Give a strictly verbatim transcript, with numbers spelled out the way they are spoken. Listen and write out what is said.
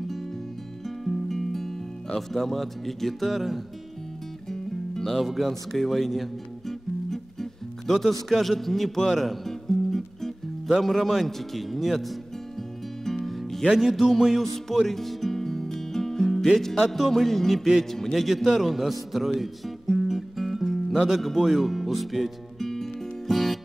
Автомат и гитара на афганской войне. Кто-то скажет, не пара, там романтики нет. Я не думаю спорить, петь о том или не петь, мне гитару настроить. Надо к бою успеть.